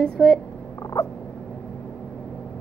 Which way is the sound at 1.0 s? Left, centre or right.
Left.